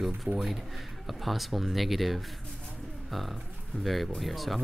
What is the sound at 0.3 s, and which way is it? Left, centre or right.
Speech, right.